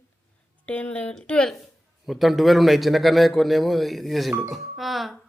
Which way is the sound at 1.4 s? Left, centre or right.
Centre.